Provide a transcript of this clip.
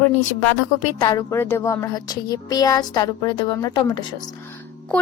নিয়েছি বাঁধাকপি, তার উপরে দেবো আমরা হচ্ছে গিয়ে পেঁয়াজ, তার উপরে দেবো আমরা টমেটো সস।